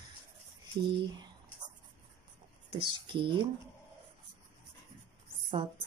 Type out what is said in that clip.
في تشكيل سطر.